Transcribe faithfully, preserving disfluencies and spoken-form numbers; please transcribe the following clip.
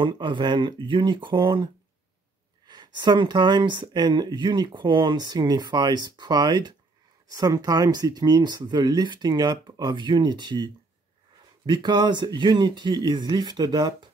Of an unicorn? Sometimes an unicorn signifies pride, sometimes it means the lifting up of unity. Because unity is lifted up,